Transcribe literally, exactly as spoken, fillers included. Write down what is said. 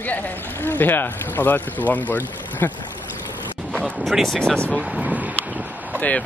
Get here. Yeah, although I took the longboard. Well, pretty successful day of